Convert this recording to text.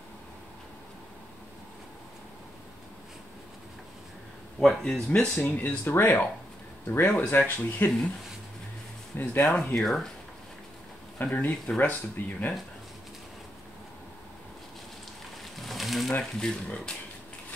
What is missing is the rail. The rail is actually hidden. It is down here underneath the rest of the unit. And then that can be removed.